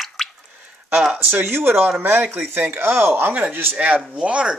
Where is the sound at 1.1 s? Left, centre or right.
Right.